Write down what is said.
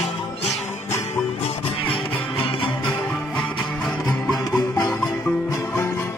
(no speech)